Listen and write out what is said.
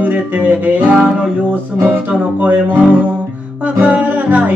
れて、部屋の様子も人の声もわからない。